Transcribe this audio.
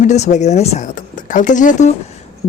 ভিডিওতে সবাইকে জানাই স্বাগতম। কালকে যেহেতু